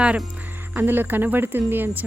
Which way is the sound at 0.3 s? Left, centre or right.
Right.